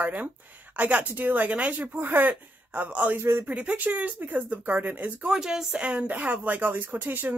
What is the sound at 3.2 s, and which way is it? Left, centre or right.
Speech, right.